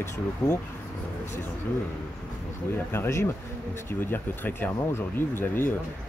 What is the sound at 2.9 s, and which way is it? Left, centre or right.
Speech, left.